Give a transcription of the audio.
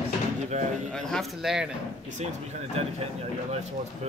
I'll have to learn it. You seem to be kind of dedicating your life towards pool.